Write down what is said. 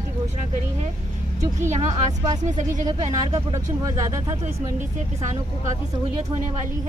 की घोषणा करी है। क्योंकि यहाँ आसपास में सभी जगह पे अनार का प्रोडक्शन बहुत ज़्यादा था, तो इस मंडी से किसानों को काफ़ी सहूलियत होने वाली है।